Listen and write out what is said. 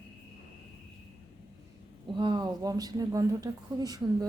Wow, বমশেলের গন্ধটা খুবই সুন্দর।